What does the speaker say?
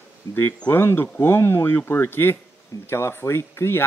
De quando, como e o porquê que ela foi criada.